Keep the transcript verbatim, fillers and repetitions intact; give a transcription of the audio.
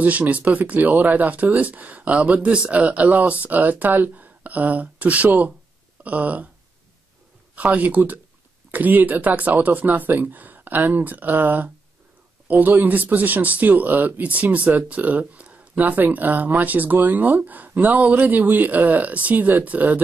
Position is perfectly all right after this, uh, but this uh, allows uh, Tal uh, to show uh, how he could create attacks out of nothing. And uh, although in this position still uh, it seems that uh, nothing uh, much is going on, now already we uh, see that uh,